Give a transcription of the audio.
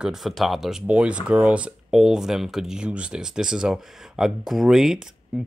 Good for toddlers. Boys, girls, all of them could use this. This is a great